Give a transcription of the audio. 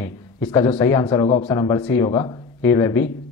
इसका जो सही आंसर होगा option number C होगा, ए व बी।